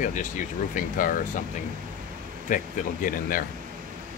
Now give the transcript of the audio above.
I'll just use roofing tar or something thick that'll get in there.